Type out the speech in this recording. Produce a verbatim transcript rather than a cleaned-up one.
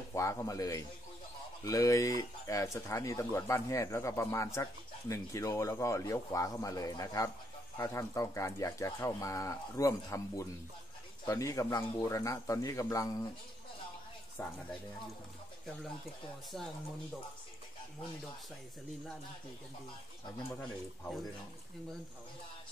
ขวาเข้ามาเลย เลยเอ่อสถานีตำรวจบ้านแฮดแล้วก็ประมาณสัก หนึ่งกิโลแล้วก็เลี้ยวขวาเข้ามาเลยนะครับ ถ้าท่านต้องการอยากจะเข้ามาร่วมทำบุญ ตอนนี้กำลังบูรณะ ตอนนี้กำลัง สั่งอะไรเนี่ยอยู่ทาง กำลังจะก่อสร้างมณฑป มณฑปใส่สรีระหลวงปู่จันดี ยังไม่ท่านได้เผาเลยเนาะ ยังไม่ทันเผา